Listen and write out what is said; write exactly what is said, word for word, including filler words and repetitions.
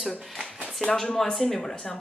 C'est largement assez, mais voilà, c'est un